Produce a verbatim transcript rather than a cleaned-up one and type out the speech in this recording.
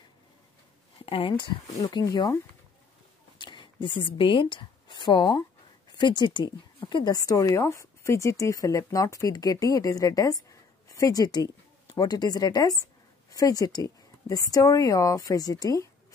And looking here, this is Bed for Fidgety. Okay, the story of Fidgety Philip, not Fidgety, it is read as Fidgety. What it is read as? Fidgety. The story of Fidgety.